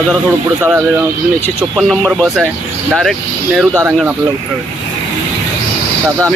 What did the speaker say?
जरा थोडं पुढे चालायला, तिथून 154 नंबर बस आहे, डायरेक्ट नेहरू तारांगण आपल्याला उतरवेल. तर आता आम्ही.